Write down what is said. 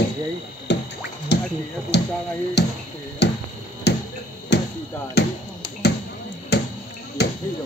Hiai a thihna tungtang ahi, a thih dan hi. Gen theilou.